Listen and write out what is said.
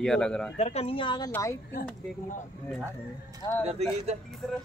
बढ़िया लग रहा है। इधर का नहीं आएगा, लाइट क्यों देखनी पड़ती है।